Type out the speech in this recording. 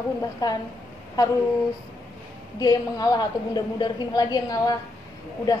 Bahkan harus dia yang mengalah atau Bunda Mudarhimah lagi yang ngalah. Udah.